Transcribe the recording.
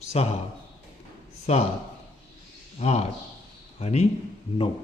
6, 7, 8 आणि 9.